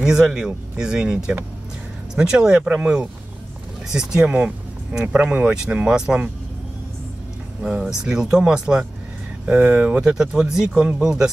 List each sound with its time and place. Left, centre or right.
0.0 s speech: centre
7.8 s speech: centre
10.0 s speech: centre